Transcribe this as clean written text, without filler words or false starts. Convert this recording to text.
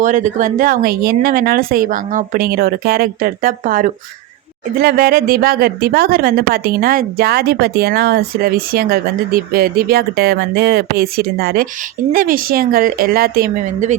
போகிறதுக்கு வந்து அவங்க என்ன வேணாலும் செய்வாங்க அப்படிங்கிற ஒரு கேரக்டர் தான் பாரு. இதில் வேறு திவாகர் வந்து பார்த்திங்கன்னா ஜாதி பற்றியெல்லாம் சில விஷயங்கள் வந்து திவ்யா கிட்ட வந்து பேசியிருந்தார். இந்த விஷயங்கள் எல்லாத்தையுமே வந்து.